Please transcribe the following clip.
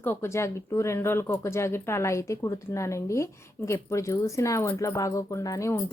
ఒక జాకెట్టు, 2 రోజులకు ఒక జాకెట్టు అలా అయితే కుడుతున్నానండి. ఇంకెప్పుడు చూసినా ఒంట్లో బాగోకుండానే ఉంటుంది.